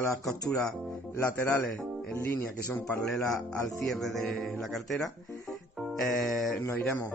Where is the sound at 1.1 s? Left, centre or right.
Left.